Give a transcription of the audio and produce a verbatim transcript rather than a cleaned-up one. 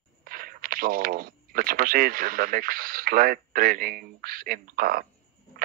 So let's proceed in the next slide, trainings in C A A P.